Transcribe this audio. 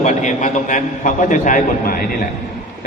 บัติเหตุมาตรงนั้นเขาก็จะใช้กฎหมายนี่แหละ